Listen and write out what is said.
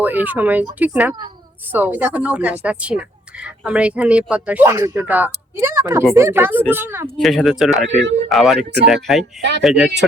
এই সময় ঠিক না, সো আমরা যাচ্ছি না। আমরা এখানে পদ্মার সৌন্দর্যটা মানে উপভোগ করছি। সেই সাথে চলো আবার একটু দেখাই এই যে।